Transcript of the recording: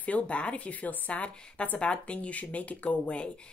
Feel bad, if you feel sad, that's a bad thing. You should make it go away.